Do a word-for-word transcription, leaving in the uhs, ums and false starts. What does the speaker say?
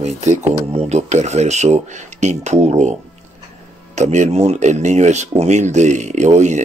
Con un mundo perverso, impuro. También el, mundo, el niño es humilde y hoy.